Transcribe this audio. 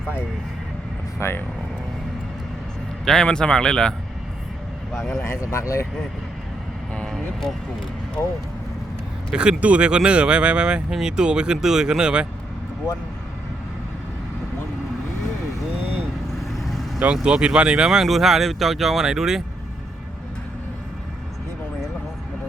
ไฟ ใส่โอ้จะให้มันสมัครเลยเหรอ ว่างั้นแหละให้สมัครเลย อ๋อ นี่ปกกู โอ้ ไปขึ้นตู้เทคอนเนอร์ไปไปไปไปไม่มีตู้ไปขึ้นตู้เทคอนเนอร์ไป ขบวน นี่ จองตั๋วผิดวันอีกแล้วมั้งดูท่าดิจองวันไหนดูดิ นี่มองไม่เห็นหรอกมัน